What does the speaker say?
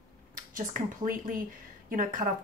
Just completely, you know, cut off.